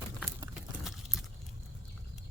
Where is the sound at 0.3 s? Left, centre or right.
Centre.